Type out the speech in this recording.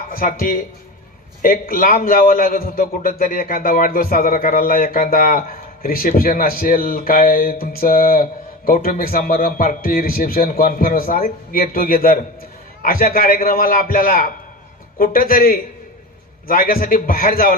साठी एक लांब जावं लागत होतं कुठंतरी एखादा वाढदिवस साजरा करायला, एखादा रिसेप्शन असेल, काय तुमचं कौटुंबिक समारंभ, party, reception, conference आणि गेट टुगेदर अशा कार्यक्रमाला आपल्याला कुठंतरी जागेसाठी बाहेर जावं.